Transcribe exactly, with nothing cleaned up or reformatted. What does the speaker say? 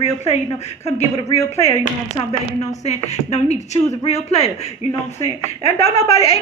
Real player, you know, come get with a real player, you know what I'm talking about, you know what I'm saying? You know, you need to choose a real player, you know what I'm saying? And don't nobody, ain't